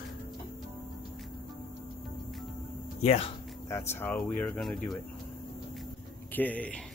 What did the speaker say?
Yeah, that's how we are gonna do it. Okay.